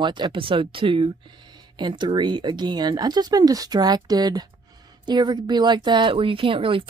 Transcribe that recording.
Watch episode 2 and 3 again. I've just been distracted. You ever be like that where you can't really